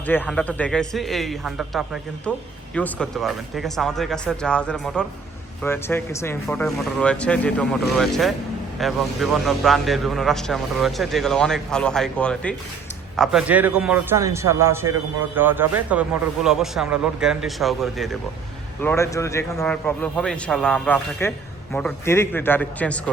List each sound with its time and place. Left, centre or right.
0.1 s a man's voice: centre